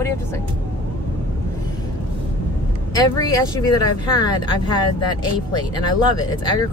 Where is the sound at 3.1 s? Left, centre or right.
Centre.